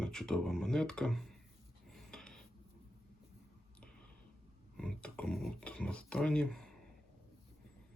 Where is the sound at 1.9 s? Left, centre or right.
Centre.